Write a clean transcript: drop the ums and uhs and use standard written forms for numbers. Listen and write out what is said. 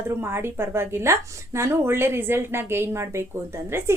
ಮಾಡಿ ಪರವಾಗಿಲ್ಲ. ನಾನು ಒಳ್ಳೆ ರಿಸಲ್ಟ್ನ ಗೈನ್ ಮಾಡಬೇಕು ಅಂತಂದರೆ.